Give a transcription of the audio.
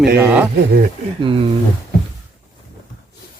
예.